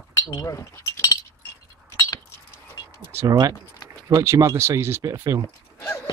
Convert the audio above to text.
It's all right. Wait till your mother sees this bit of film.